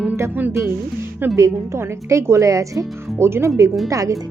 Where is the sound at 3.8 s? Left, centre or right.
Right.